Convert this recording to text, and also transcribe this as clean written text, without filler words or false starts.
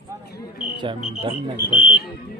Chairman Darna.